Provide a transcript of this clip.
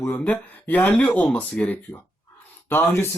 Bu yönde yerli olması gerekiyor. Daha önce